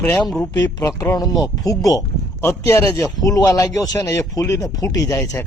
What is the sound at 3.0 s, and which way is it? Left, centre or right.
Speech, left.